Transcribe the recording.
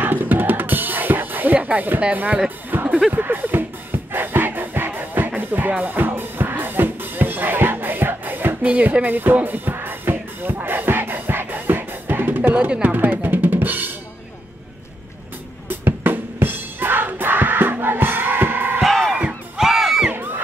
กูอยากขายสแตนมากเลย อันนี้กูเบื่อละ มีอยู่ใช่ไหมพี่กุ้ง แต่รถอยู่หนาวไปเนี่ย